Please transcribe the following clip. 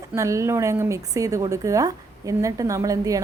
നല്ലോണം അങ്ങ് മിക്സ് ചെയ്ത് കൊടുക്കുക. എന്നിട്ട് നമ്മൾ എന്ത് ചെയ്യണം?